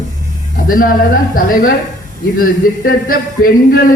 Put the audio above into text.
அதனாலதான் தலைவர் இந்த திட்டத்தை பெண்களுக்கு.